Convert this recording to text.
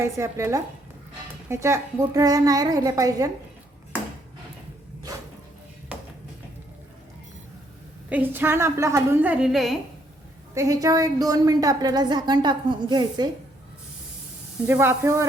आपल्याला ह्याच्या गुठळ्या नाही राहिल्या पाहिजे. तर हे छान आपलं हलून झालेलं आहे. तर ह्याच्यावर एक 2 मिनटं आपल्याला झाकण टाकून घ्यायचे, म्हणजे वाफेवर.